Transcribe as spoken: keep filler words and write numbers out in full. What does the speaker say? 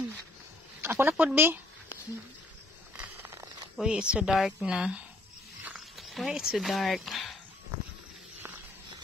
Ako na pod, be. Uy, it's so dark na. Why it's so dark?